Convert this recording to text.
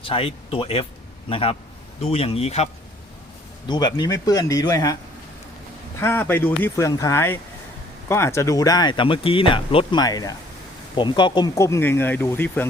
ใช้ตัว F นะครับ ดูอย่างนี้ครับ ดูแบบนี้ไม่เปื้อนดีด้วยฮะ ถ้าไปดูที่เฟืองท้าย ก็อาจจะดูได้ แต่เมื่อกี้เนี่ยรถใหม่เนี่ย ผมก็ก้มๆเงยๆดูที่เฟือง